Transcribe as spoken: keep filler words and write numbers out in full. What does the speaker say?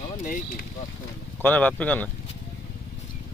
কনে বাপি কনে?